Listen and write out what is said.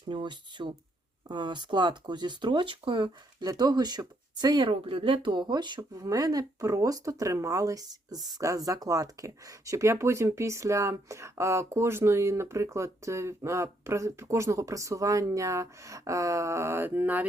Ось цю складку зі строчкою, для того, щоб це я роблю для того, щоб в мене просто тримались закладки, щоб я потім після кожної, наприклад, кожного прасування навіть.